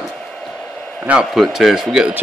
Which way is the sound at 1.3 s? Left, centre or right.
Centre.